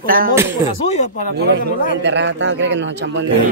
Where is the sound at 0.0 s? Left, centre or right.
Right.